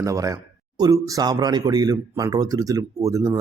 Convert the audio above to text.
തന്നെ പറയാം. ഒരു സാമ്പ്രാണിക്കൊടിയിലും മൺറോത്തുരുത്തിലും ഒതുങ്ങുന്ന.